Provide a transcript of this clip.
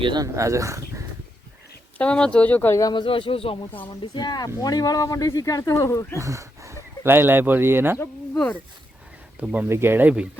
છે ને આજે. તમે હમણાં જોજો, ઘડીવારમાં જો શું જોમું થવા માંડ્યું છે, આ પોણી વાળવા માંડ્યું શીખાડ તો. લાઈ લાઈ પર ના. જબ્બર. તો બમરી ગેડાઈ ભાઈ.